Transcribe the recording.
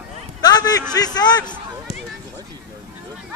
David, schieß selbst!